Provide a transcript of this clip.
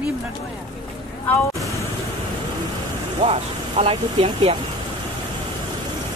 นิ่มแล้วด้วยอ่ะ เอา Wash อะไรคือเปียงเปียง?